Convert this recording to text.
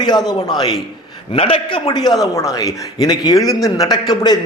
முடியாதவனாய், நடக்க முடியாதவனாய், இன்னைக்கு எழுந்து நடக்க முடியாத.